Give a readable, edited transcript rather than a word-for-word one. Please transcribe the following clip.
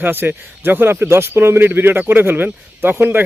আছে যখন আপনি 10-15 মিনিট ভিডিওটা করে ফেলবেন, তখন দেখা